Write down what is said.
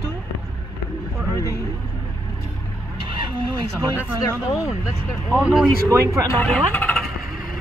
Or are they? Oh no, he's going for That's their another one. own. That's their own. Oh no, he's going for another one?